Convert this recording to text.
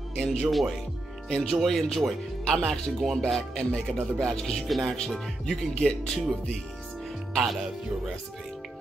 Enjoy. Enjoy, enjoy. I'm actually going back and make another batch because you can get two of these out of your recipe.